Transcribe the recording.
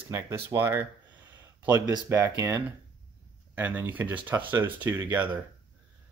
Disconnect this wire, plug this back in, and then you can just touch those two together.